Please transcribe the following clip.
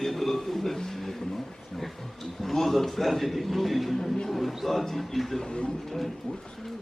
Літератури про затвердження технічної документації і землеустрою.